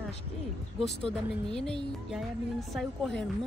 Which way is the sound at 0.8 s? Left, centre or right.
Centre.